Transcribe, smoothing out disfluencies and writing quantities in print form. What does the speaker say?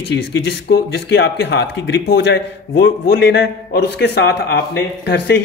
चीज़ की जिसकी आपके हाथ की ग्रिप हो जाए वो लेना है। और उसके साथ आपने घर से।